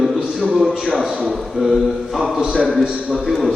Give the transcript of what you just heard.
До цього часу автосервіс платило.